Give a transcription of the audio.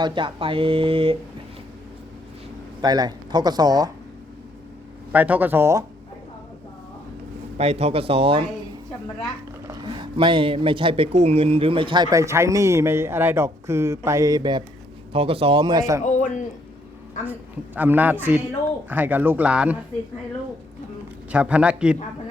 เราจะไปอะไรธกส ไปธกส ไปธกส ไปชำระ ไม่ใช่ไปกู้เงินหรือไม่ใช่ไปใช้หนี้ไม่อะไรดอกคือไปแบบธกสเมื่อ ไปโอน อำนาจสิทธิ์ ให้ลูก ให้กับลูกหลาน สิทธิ์ให้ลูก ชาพนกิจ ชาปน